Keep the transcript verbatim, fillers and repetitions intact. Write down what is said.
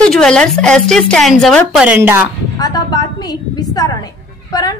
Jewellers, S T stand जवळ, परंडा. आता बातमी विस्ताराने. परंडा.